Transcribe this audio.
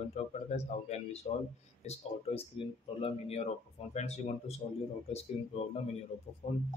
Talk about guys, how can we solve this auto screen problem in your Oppo phone. Friends, you want to solve your auto screen problem in your Oppo phone.